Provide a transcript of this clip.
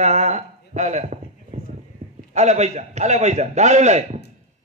હાલે હાલે પૈસા, હાલે પૈસા, દારૂ લાય.